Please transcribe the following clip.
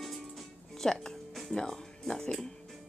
Check. No, nothing.